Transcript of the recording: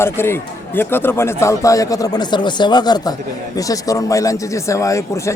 वारकरी एकत्रपणे चालता, एकत्रपणे सर्व सेवा करता. विशेष करून महिलांची जी सेवा आहे, पुरुषांची.